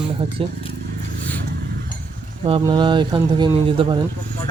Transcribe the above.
দেখাচ্ছি, তো আপনারা এখান থেকে নিয়ে যেতে পারেন।